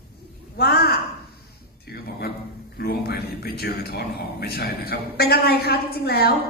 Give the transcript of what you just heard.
ว่า ที่เขาบอกว่าล้วงไปนี่ไปเจอกระท้อนห่อไม่ใช่นะครับ เป็นอะไรคะจริงๆแล้ว?